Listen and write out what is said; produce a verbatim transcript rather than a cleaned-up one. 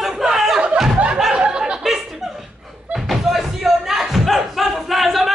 Butterflies! I missed him. So I see you're naturalist. Butterflies are